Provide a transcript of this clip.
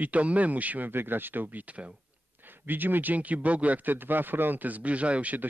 I to my musimy wygrać tę bitwę. Widzimy dzięki Bogu, jak te dwa fronty zbliżają się do